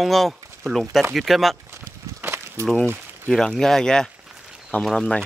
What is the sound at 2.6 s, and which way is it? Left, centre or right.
Speech, right.